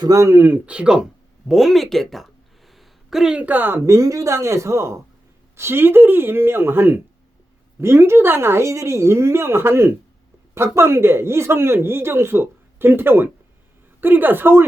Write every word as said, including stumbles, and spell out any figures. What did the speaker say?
중앙지검 못 믿겠다. 그러니까 민주당에서 지들이 임명한, 민주당 아이들이 임명한 박범계, 이성윤, 이정수, 김태훈. 그러니까 서울.